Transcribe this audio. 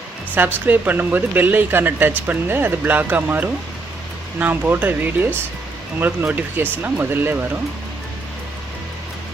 Subscribe பண்ணும்போது bell ஐக்கானை touch பண்ணுங்கள், அது பிளாக்காக மாறும். நான் போடுற வீடியோஸ் உங்களுக்கு நோட்டிஃபிகேஷனாக முதல்ல வரும்.